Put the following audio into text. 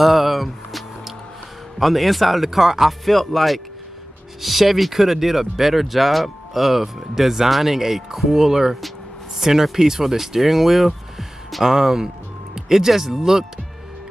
On the inside of the car, I felt like Chevy could have did a better job of designing a cooler centerpiece for the steering wheel. It just looked